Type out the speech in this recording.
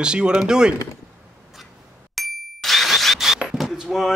See what I'm doing. It's one.